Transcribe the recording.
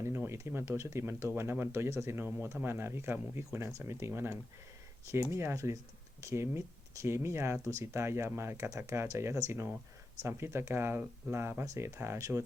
Iddhimanto jutimanto vaṇṇavanto yasassino, modamānā abhikkāmuṃ bhikkhūnaṃ samitiṃ vanaṃ. Khemiyā tusitā yāmā kaṭṭhakā ca yasassino, lambitakā lāmaseṭṭhā